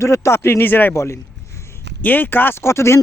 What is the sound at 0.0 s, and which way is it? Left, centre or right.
Speech, left.